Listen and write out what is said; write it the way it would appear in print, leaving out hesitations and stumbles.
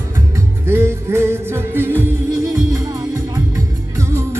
দেখেছ কি?